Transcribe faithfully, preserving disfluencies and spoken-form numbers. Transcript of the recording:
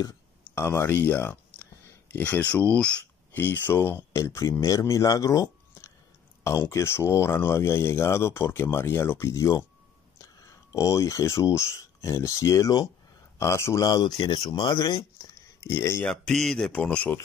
A María. Y Jesús hizo el primer milagro, aunque su hora no había llegado, porque María lo pidió. Hoy Jesús en el cielo, a su lado tiene su madre, y ella pide por nosotros.